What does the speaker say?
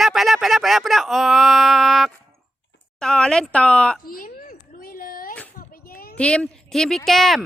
แล้วไปแล้วไปแล้วไปแล้วไปแล้วออก ต่อเล่นต่อ ยิ้มลุยเลยเข้าไปแย่ง ทีมพี่แก้ม